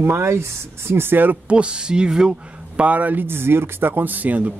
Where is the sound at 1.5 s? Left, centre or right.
Right.